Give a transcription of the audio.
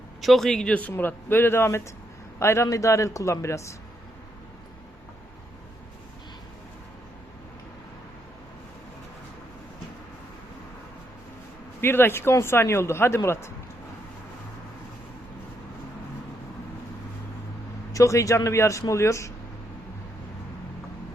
Çok iyi gidiyorsun Murat. Böyle devam et. Ayranla idareli kullan biraz. 1 dakika 10 saniye oldu. Hadi Murat. Çok heyecanlı bir yarışma oluyor.